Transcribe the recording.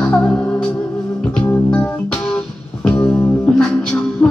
民族。